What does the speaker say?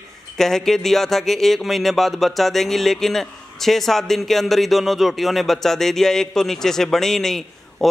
कह के दिया था कि 1 महीने बाद बच्चा देंगी, लेकिन 6-7 दिन के अंदर ही दोनों झोटियों ने बच्चा दे दिया। एक तो नीचे से बनी ही नहीं।